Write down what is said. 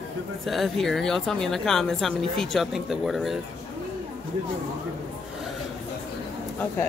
to up here. Y'all tell me in the comments how many feet y'all think the water is. Okay.